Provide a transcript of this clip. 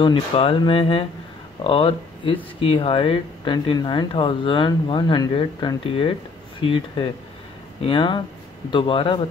जो नेपाल में है और इसकी हाइट 29,128 फीट है। यहाँ दोबारा।